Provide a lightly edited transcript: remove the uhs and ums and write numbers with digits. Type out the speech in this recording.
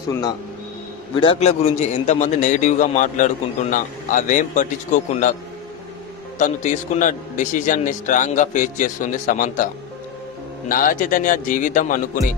విడాకుల గురించి ఎంతమంది నెగిటివ్గా మాట్లాడుకుంటున్నా అవేం పట్టించుకోకుండా తను తీసుకున్న డెసిషన్ని స్ట్రాంగ్గా ఫేస్ చేస్తుంది సమంత. నాగచైతన్య జీవితం అనుకుని.